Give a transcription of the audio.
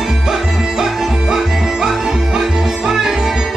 (no speech)